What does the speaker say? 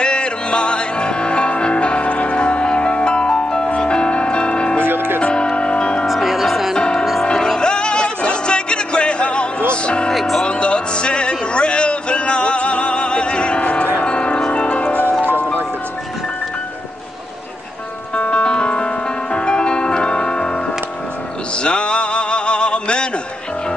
Of mine. Where's the other kids? It's my other son. They're all I'm just taking a Greyhounds on the Hudson River line. 'Cause I'm in a